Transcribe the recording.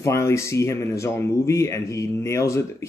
Finally see him in his own movie, and he nails it.